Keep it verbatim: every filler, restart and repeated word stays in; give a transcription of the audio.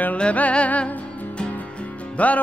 Living, but.